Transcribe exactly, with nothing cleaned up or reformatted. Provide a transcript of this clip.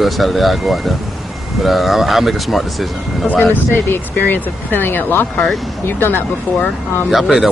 Saturday, I go out there. But uh, I'll, I'll make a smart decision. I was going to say, the experience of playing at Lockhart, you've done that before. Um, Yeah, I played there.